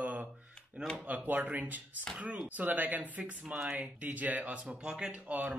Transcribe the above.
you know, a 1/4 inch screw so that I can fix my DJI Osmo Pocket or